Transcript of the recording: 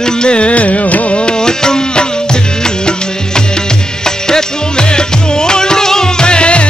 में हो तुम दिल में, तुम्हें ढूंढूं मैं।